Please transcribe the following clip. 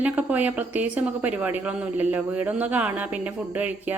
ഇതിനൊക്കെ പോയാൽ പ്രത്യേകിച്ച് നമുക്ക് പരിപാടികളൊന്നും ഇല്ലല്ലോ. വീടൊന്ന് കാണുക, പിന്നെ ഫുഡ് കഴിക്കുക.